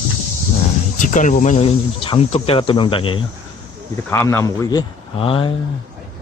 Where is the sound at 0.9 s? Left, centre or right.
Left.